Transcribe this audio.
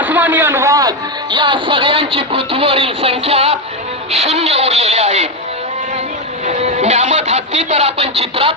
टास्मानियन वाघ या सगळ्यांची पृथ्वीवरील संख्या 0 उरलेली आहे. मॅमथ हत्ती तर आपण चित्रात.